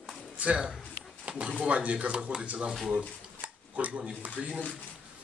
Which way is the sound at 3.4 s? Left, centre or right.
Right.